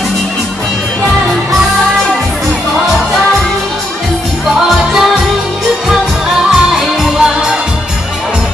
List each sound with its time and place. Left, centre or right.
4.6 s music: centre
6.5 s music: centre